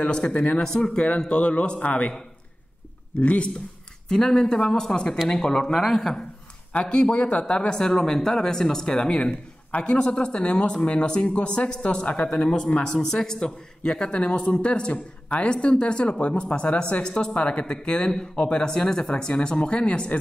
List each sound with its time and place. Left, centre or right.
0.0 s speech: left
3.2 s speech: left
4.1 s speech: centre
6.7 s speech: left